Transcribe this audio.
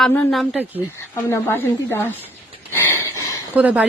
আপনার নামটা কি? আমার নাম বাসন্তী দাস। কোথায় বাড়ি?